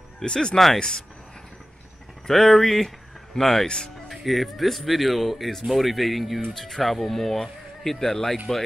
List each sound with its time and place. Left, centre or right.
0.2 s speech: centre
2.2 s speech: centre
4.1 s speech: centre